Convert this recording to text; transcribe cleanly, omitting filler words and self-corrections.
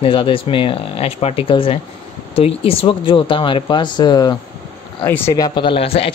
ज़्यादा इसमें ऐश पार्टिकल्स हैं। तो इस वक्त जो होता है हमारे पास, इससे भी आप पता लगा सकते।